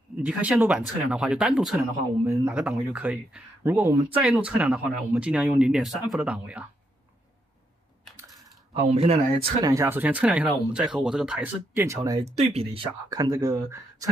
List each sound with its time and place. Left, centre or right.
0.2 s speech: centre
8.8 s speech: right
12.3 s speech: right